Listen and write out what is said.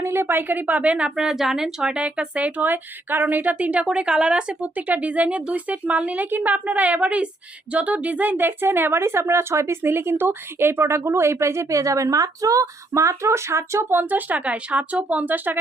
নিলে পাইকারি পাবেন। আপনারা জানেন 6টা একটা সেট হয়, কারণ এটা 3টা করে কালার আছে প্রত্যেকটা ডিজাইনের। 2 সেট মাল নিলে কিংবা আপনারা এভারেজ যত ডিজাইন দেখছেন এভারেজ আপনারা 6 পিস নিলে কিন্তু এই প্রোডাক্টগুলো এই প্রাইসে পেয়ে যাবেন মাত্র মাত্র 750 টাকায়। 750 টাকায়।